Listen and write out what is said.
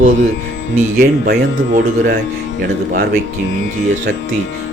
போது நீ ஏன் பயந்து ஓடுகிறாய்? எனது பார்வைக்கு மிஞ்சிய சக்தி.